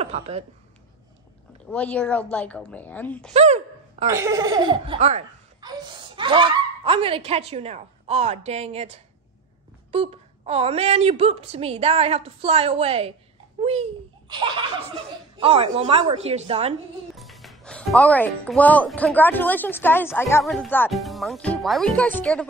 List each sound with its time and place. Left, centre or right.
0.0 s a woman's voice: centre
1.7 s speech: centre
3.3 s a sound: centre
4.1 s a child's voice: centre
15.3 s speech: centre
17.1 s speech: centre